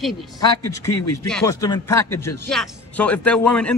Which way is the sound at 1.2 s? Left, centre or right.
Centre.